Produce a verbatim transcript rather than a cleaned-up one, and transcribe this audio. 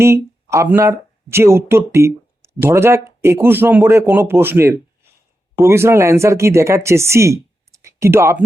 আপনার যে উত্তরটি, ধরা যাক একুশ নম্বরের কোনো প্রশ্নের প্রভিশনাল অ্যান্সার কি দেখাচ্ছে সি, কিন্তু আপনি।